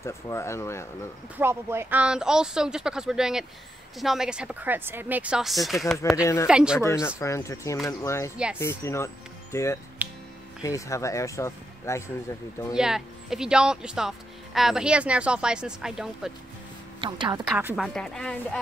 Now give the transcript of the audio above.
It for it anyway at the minute. Probably. And also, just because we're doing it does not make us hypocrites. It makes us Just because we're doing it, we're doing it for entertainment wise. Yes. Please do not do it. Please have an airsoft license if you don't. Yeah, if you don't, you're stuffed. But he has an airsoft license. I don't, but don't tell the cops about that. And